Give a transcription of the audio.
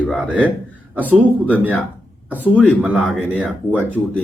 ပါတယ်အဆိုးဟူသမျှအဆိုးတွေမလာခင်တည်းကကိုကကြိုတင်။